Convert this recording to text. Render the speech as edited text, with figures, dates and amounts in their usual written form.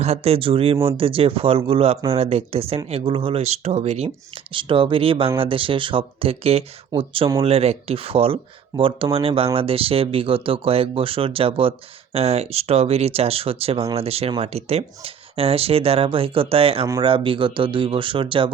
হাতে ঝুড়ির মধ্যে যে ফলগুলো আপনারা দেখতেছেন এগুলো হলো স্ট্রবেরি। স্ট্রবেরি বাংলাদেশের সবথেকে উচ্চ মূল্যের একটি ফল। বর্তমানে বাংলাদেশে বিগত কয়েক বছর যাবৎ স্ট্রবেরি চাষ হচ্ছে বাংলাদেশের মাটিতে। সেই ধারাবাহিকতায় আমরা বিগত 2 বছর যাবৎ।